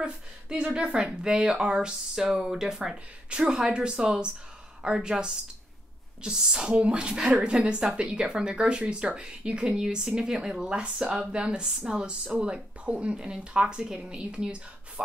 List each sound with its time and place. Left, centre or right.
0.0 s speech: centre